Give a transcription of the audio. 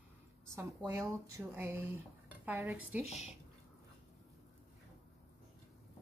Some oil to a Pyrex dish.